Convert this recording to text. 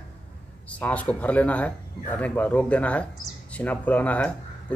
सांस को भर लेना है, भरने के बाद रोक देना है, सीना फुलाना है।